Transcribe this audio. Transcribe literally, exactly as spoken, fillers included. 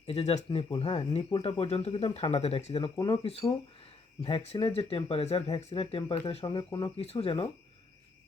এই যে just nipple, হ্যাঁ, নিপুলটা পর্যন্ত কিন্তু আমি ঠান্ডাতে রাখছি, যেন কোনো কিছু ভ্যাকসিনের যে টেম্পারেচার, ভ্যাকসিনের টেম্পারেচারের সঙ্গে কোনো কিছু যেন।